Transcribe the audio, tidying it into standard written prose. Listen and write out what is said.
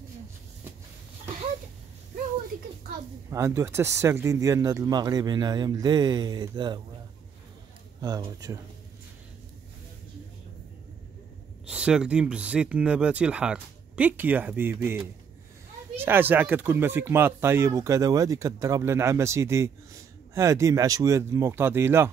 هذا هو ديك القابو. عنده حتى السردين ديالنا د المغرب هنايا مليح. ها هو، ها هو شوف السردين بالزيت النباتي الحار. بيك يا حبيبي. ساعة ساعة كتكون ما فيك ما طيب وكذا، وهذه كتضرب لنا نعم سيدي، هادي مع شوية المرتضيله.